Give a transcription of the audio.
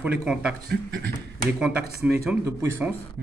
Les contacts سميتهم de puissance.